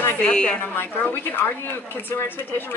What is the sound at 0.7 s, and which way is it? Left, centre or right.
Speech, left.